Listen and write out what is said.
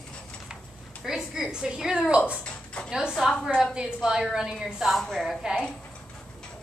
First group, so here are the rules. No software updates while you're running your software, okay?